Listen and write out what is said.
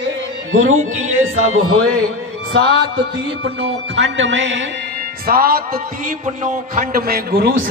गुरु किए सब होए, सात दीप नौ खंड में, सात दीप नौ खंड में गुरु।